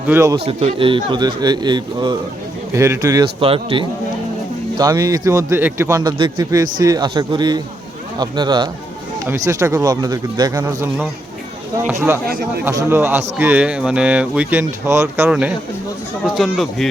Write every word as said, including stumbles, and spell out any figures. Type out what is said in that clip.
দূরে অবস্থিত এই প্রদেশ, এই এই হেরিটেরিয়াস পার্কটি। তো আমি ইতিমধ্যে একটি পান্ডা দেখতে পেয়েছি। আশা করি আপনারা, আমি চেষ্টা করব আপনাদেরকে দেখানোর জন্য। আসলে আসলে আজকে মানে উইকেন্ড হওয়ার কারণে প্রচণ্ড ভিড়।